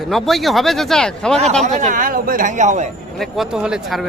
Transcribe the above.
90 কি হবে চাচা? খাওয়া দাম চাচ্ছেন? 90 ভাঙ্গে হবে। মানে কত হলে ছাড়বে?